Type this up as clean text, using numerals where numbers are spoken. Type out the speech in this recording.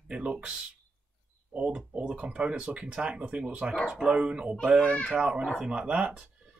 It looks, all the components look intact. Nothing looks like it's blown or burnt out or anything like that.